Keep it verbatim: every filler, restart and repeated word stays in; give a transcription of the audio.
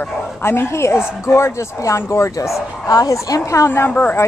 I mean, he is gorgeous beyond gorgeous. Uh, his impound number